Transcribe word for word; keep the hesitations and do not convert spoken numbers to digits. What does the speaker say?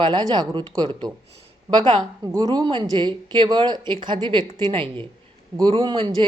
जागृत करतो. बघा, गुरु म्हणजे केवळ एखादी व्यक्ती नाही आहे. गुरु म्हणजे.